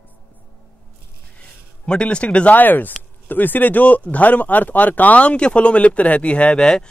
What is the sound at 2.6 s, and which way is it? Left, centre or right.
Speech, left.